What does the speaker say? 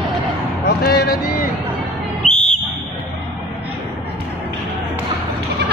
Okay, ready?